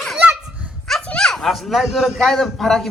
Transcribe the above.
असलं नाही जर काय फराकी.